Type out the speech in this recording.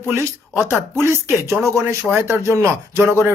Police, অর্থাৎ পুলিশকে জনগণের সহায়তার জন্য, জনগণের।